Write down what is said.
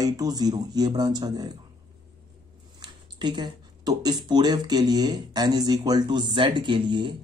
to 0, ये branch आ जाएगा, ठीक है। तो इस पूरे के लिए n is equal to z के लिए।